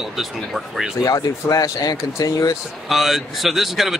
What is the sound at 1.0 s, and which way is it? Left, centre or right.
Speech, left.